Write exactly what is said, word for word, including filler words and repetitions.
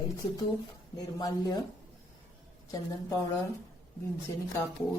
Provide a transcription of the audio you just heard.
गाईचं तूप, निर्माल्य, चंदन पावडर, भीमसेनी कापूर.